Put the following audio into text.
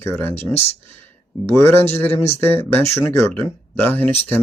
Öğrencimiz. Bu öğrencilerimizde ben şunu gördüm. Daha henüz temel